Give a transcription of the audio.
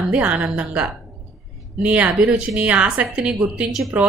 అంది ఆనందంగా. నీ అభిరుచిని ఆసక్తిని గుర్తించి.